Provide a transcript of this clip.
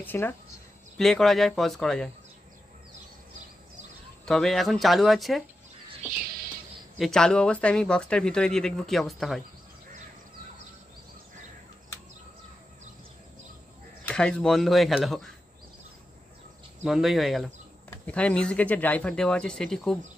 দেখছি না, প্লে করা যায়, পজ করা যায়। তবে এখন চালু আছে। এই চালু অবস্থায় আমি বক্সটার ভিতরে দিয়ে দেখব কি অবস্থা হয়। গাইস, বন্ধ হয়ে গেল, বন্ধই হয়ে গেল। এখানে মিউজিকের যে ড্রাইভার দেওয়া আছে সেটি খুব